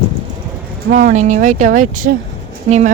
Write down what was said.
વાવણીની વાઈટા white છે. નીમાં.